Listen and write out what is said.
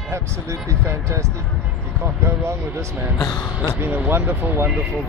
Absolutely fantastic. You can't go wrong with this, man. It's been a wonderful, wonderful